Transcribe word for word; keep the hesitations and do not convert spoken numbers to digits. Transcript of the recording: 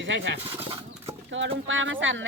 ใช่ใช่ โทรลุงป้ามาสั่น.